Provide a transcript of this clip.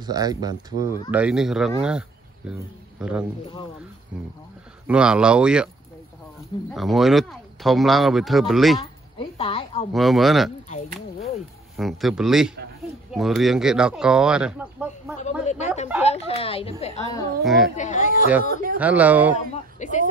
ស្អែកបានធ្វើដីនេះរឹងណារឹងនោះអាឡូយអាមួយនោះធំឡើងឲ្យវាធ្វើប៉លិស អីតែអ៊ំ មើលមើលណា ឯងអើយ ធ្វើប៉លិសមើលរៀងគេដល់កណា មកតាមផ្លូវហើយនៅពេលអស់ នេះ Hello.